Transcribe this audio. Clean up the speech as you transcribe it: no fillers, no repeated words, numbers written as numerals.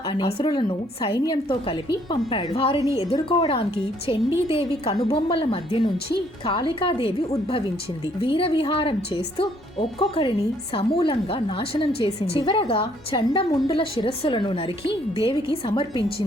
అనే అసురులను సైన్యంతో కలిపి పంపాడు. వారిని ఎదుర్కోవడానికి చండీదేవి కనుబొమ్మల మధ్య నుంచి కాళికాదేవి ఉద్భవించింది. వీరవిహారం చేస్తూ ఒక్కొక్కరిని సమూలంగా నాశనం చేసింది. చివరగా చండముండుల శిరస్సులను నరికి దేవికి సమర్పించింది.